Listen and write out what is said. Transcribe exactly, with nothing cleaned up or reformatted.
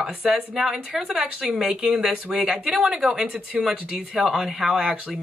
Process. Now, in terms of actually making this wig, I didn't want to go into too much detail on how I actually